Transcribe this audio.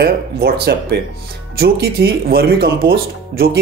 WhatsApp पे, जो कि थी वर्मी कंपोस्ट, जो कि